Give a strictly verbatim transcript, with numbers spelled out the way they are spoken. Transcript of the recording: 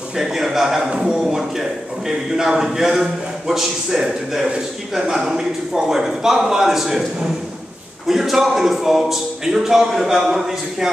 Okay, again, about having a four oh one k. Okay, you and I were together, what she said today. Okay, so keep that in mind. Don't get too far away. But the bottom line is this. When you're talking to folks and you're talking about one of these accounts,